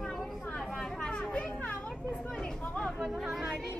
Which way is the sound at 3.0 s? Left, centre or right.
Centre.